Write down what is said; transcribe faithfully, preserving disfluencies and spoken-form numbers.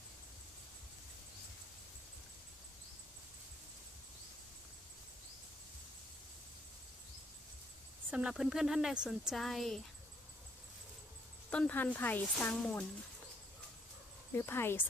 สำหรับเพื่อนๆท่านใดสนใจ ต้นพันธุ์ไผ่ซางหม่น หรือไผ่